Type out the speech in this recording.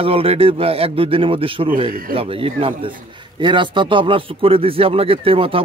Already 1-2 দিনের মধ্যে শুরু হয়ে যাবে, ইট নামতেছে। এই রাস্তা তো আপনার করে দিছি আপনাকে তেমাথা।